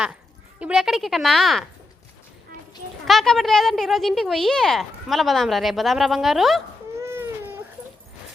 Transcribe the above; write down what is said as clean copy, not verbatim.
ఇప్పుడు ఎక్కడికి కన్నా? కాకబట్టి లేదంటే ఈరోజు ఇంటికి పోయి మళ్ళీ బదాంరా, రేపు బదాంరా బంగారు.